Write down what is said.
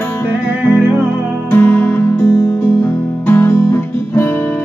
Cementerio.